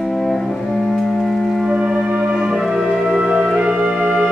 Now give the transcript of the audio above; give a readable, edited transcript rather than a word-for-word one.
(no speech)